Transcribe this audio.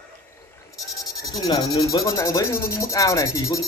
Nói chung là với con nặng với mức ao này thì con.